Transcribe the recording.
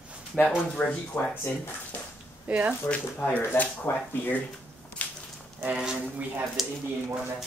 That one's Reggie Quackson. Yeah. Where's the pirate? That's Quackbeard. And we have the Indian one, that's